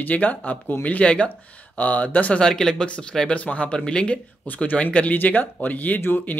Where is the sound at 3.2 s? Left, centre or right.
Left.